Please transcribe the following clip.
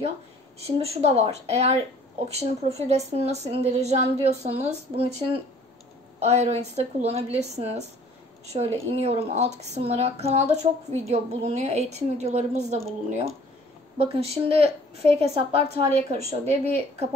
Şimdi şu da var. Eğer o kişinin profil resmini nasıl indireceğim diyorsanız bunun için Aeroinsta kullanabilirsiniz. Şöyle iniyorum alt kısımlara. Kanalda çok video bulunuyor. Eğitim videolarımız da bulunuyor. Bakın şimdi fake hesaplar tarihe karışıyor diye bir kapak.